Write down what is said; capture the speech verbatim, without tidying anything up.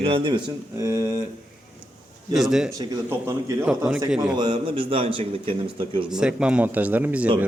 İlgilendiğimiz için e, yarım Biz de şekilde toplanıp geliyor. Ama tabii sekman toplanıp geliyor. Olaylarında biz de aynı şekilde kendimiz takıyoruz bunları. Sekman montajlarını biz Tabii. yapıyoruz.